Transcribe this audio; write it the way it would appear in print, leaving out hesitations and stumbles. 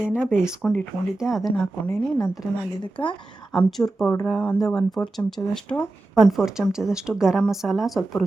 ಬೇಯಿಸ್ಕೊಂಡು ಇಟ್ಕೊಂಡಿದ್ದೆ, ಅದನ್ನು ಹಾಕ್ಕೊಂಡೀನಿ. ನಂತರ ನಾನು ಇದಕ್ಕೆ ಅಮ್ಚೂರು ಪೌಡ್ರ ಒಂದು 1/4 ಚಮಚದಷ್ಟು, 1/4 ಚಮಚದಷ್ಟು ಗರಂ ಮಸಾಲ, ಸ್ವಲ್ಪ.